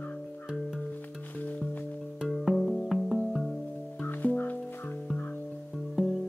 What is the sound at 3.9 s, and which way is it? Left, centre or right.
Music, left.